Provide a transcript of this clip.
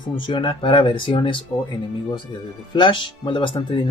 Funciona para versiones o enemigos de The Flash. Molde bastante dinámico.